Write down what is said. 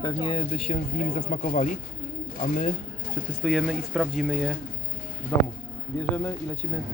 Pewnie by się z nimi zasmakowali, a my przetestujemy i sprawdzimy je w domu. Bierzemy i lecimy.